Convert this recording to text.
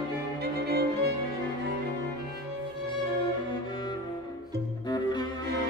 (no speech)